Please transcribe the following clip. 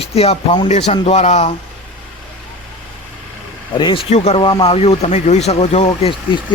ચિશ્તિયા foundation દ્વારા rescue કરવામાં આવ્યું. તમે જોઈ શકો છો કે.